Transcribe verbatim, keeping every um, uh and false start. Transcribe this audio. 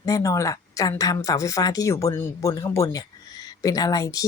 แน่นอนละการทำเสาไฟฟ้าที่อยู่บนบนข้างบนเนี่ย เป็นอะไรที่